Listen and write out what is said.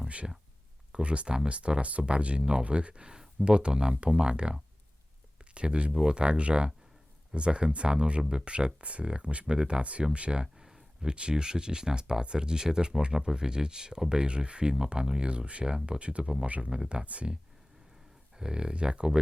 Się. Korzystamy z coraz co bardziej nowych, bo to nam pomaga. Kiedyś było tak, że zachęcano, żeby przed jakąś medytacją się wyciszyć, iść na spacer. Dzisiaj też można powiedzieć, obejrzyj film o Panu Jezusie, bo ci to pomoże w medytacji. Jak